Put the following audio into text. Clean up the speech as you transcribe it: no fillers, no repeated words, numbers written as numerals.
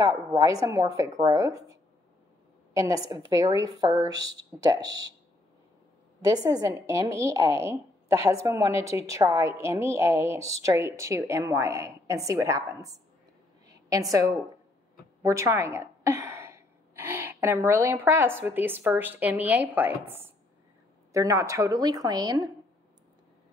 Got rhizomorphic growth in this very first dish. This is an MEA. The husband wanted to try MEA straight to MYA and see what happens. And so we're trying it. And I'm really impressed with these first MEA plates. They're not totally clean.